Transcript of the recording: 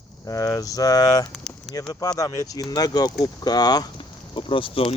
Że nie wypada mieć innego kubka po prostu.